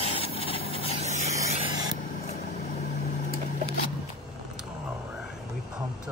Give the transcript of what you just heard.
All right, we pumped